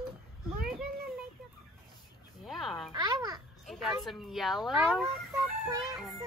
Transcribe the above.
We're gonna make a. Yeah. We got some yellow. I want the plant. And